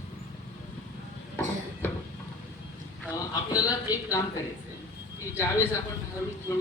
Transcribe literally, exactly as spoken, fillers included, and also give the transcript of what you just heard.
अं, आपल्याला एक काम करायचंय की ज्यावेळेस आपण बाहेरून खेळून.